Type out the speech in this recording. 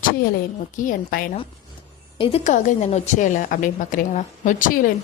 நொச்சி இலையை நோக்கி என் பயணம். எதுக்காக இந்த நொச்சி இலை அப்படின்னு பார்க்குறீங்களா? நொச்சி இலையின்